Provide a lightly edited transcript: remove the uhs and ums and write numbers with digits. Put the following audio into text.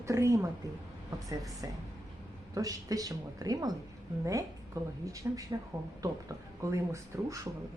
Отримати оце все. Тож те, що ми отримали, не екологічним шляхом. Тобто, коли ми струшували.